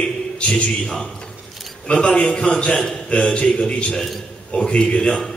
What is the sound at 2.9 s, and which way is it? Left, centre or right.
A man's voice, left.